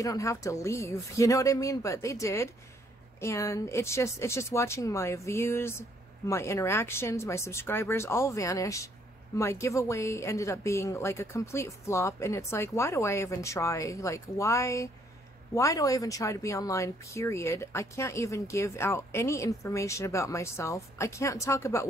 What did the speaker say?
Don't have to leave, you know what I mean? But they did. And it's just watching my views, my interactions, my subscribers all vanish. My giveaway ended up being like a complete flop, and it's like, why do I even try? Like, why do I even try to be online, period? I can't even give out any information about myself. I can't talk about